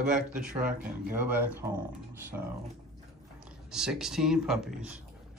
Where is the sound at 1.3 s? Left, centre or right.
Centre.